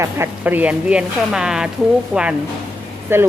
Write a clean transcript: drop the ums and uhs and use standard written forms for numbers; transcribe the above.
ผลัดเปลี่ยนเวียนเข้ามาทุกวัน สรุป